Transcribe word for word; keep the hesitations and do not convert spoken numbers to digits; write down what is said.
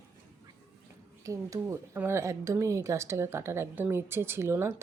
কিন্তু আমার একদমই এই গাছটাকে কাটার একদমই ইচ্ছে ছিল না।